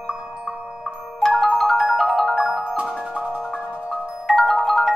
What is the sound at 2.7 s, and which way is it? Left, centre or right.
Marimba, right.